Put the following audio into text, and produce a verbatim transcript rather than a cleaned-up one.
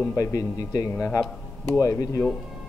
ไปบินจริงๆนะครับ ด้วยวิทยุ